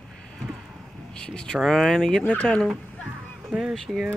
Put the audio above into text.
She's trying to get in the tunnel. There she goes.